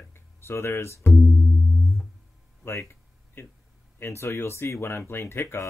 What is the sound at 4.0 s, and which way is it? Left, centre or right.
Speech, left.